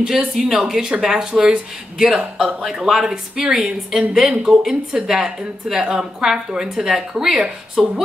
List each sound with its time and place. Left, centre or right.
0.4 s speech: centre
7.8 s speech: centre